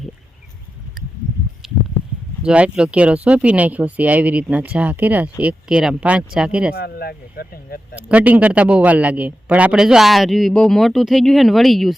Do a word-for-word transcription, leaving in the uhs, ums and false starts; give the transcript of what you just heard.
જો આટલો કેરો સોંપી નાખ્યો છે, આવી રીતના ચા કર્યા છે. એક કેરામાં પાંચ ચા કર્યા છે. કટિંગ કરતા બહુ વાર લાગે, પણ આપણે જો આ રહ્યું બહુ મોટું થઈ ગયું છે ને વળી ગયું.